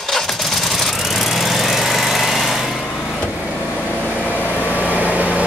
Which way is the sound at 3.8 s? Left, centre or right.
Right.